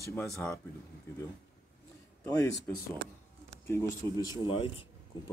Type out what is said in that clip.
Mais rápido, entendeu? Então é isso, pessoal. Quem gostou, deixa o like.